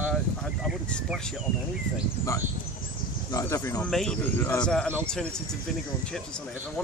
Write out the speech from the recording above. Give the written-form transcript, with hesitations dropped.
I wouldn't splash it on anything. No, definitely not. Maybe as an alternative to vinegar on chips or something. If I